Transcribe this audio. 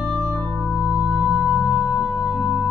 (no speech)